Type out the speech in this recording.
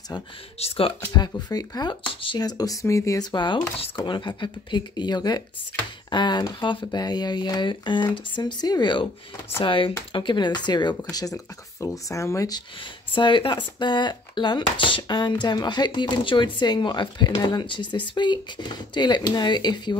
She's got a purple fruit pouch. She has a smoothie as well. She's got one of her Peppa Pig yogurts, half a bear yo-yo and some cereal. So I've given her the cereal because she hasn't got like a full sandwich. So that's their lunch, and I hope you've enjoyed seeing what I've put in their lunches this week. Do let me know if you